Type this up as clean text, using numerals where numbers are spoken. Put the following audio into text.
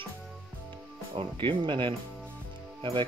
On 10 ja.